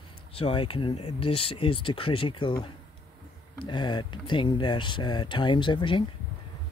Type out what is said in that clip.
So I can, this is the critical thing that times everything.